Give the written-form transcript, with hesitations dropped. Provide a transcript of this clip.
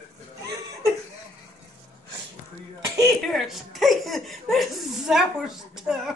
Here, take it. This is sour stuff.